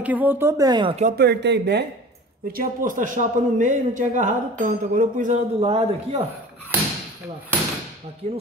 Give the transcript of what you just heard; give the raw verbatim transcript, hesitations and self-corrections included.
Aqui voltou bem, ó. Aqui eu apertei bem. Eu tinha posto a chapa no meio, não tinha agarrado tanto. Agora eu pus ela do lado aqui, ó. Olha lá. Aqui não.